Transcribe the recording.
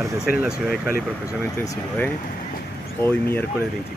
Atardecer en la ciudad de Cali, pero precisamente en Siloé. Hoy miércoles 24.